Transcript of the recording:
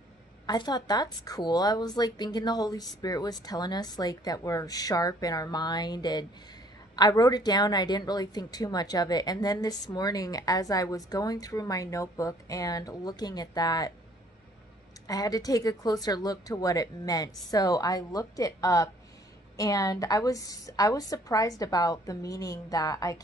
I thought that's cool. I was like thinking the Holy Spirit was telling us like that we're sharp in our mind, and I wrote it down. I didn't really think too much of it. And then this morning, as I was going through my notebook and looking at that, I had to take a closer look to what it meant. So I looked it up, and I was surprised about the meaning that I